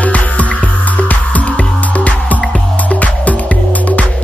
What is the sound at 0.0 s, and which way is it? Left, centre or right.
Music, left.